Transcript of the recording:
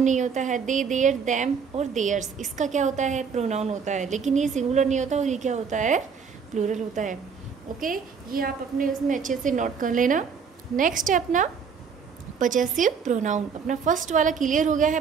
नहीं होता है। दे, there, them और देयर्स, इसका क्या होता है? प्रोनाउन होता है, लेकिन ये सिंगुलर नहीं होता और ये क्या होता है? प्लूरल होता है। ओके, ये आप अपने उसमें अच्छे से नोट कर लेना। नेक्स्ट है अपना पजेसिव प्रोनाउन। अपना फर्स्ट वाला क्लियर हो गया है।